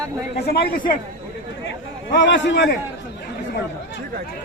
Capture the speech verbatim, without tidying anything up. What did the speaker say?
कसं मागितलं शेठ? हा, वाशिमवाले. कसं मागितलं?